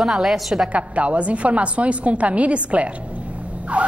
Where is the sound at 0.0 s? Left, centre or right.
Centre.